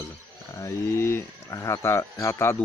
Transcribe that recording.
Aí já tá.